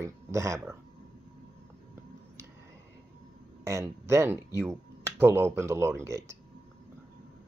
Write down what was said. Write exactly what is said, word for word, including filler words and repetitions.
The hammer. And then you pull open the loading gate.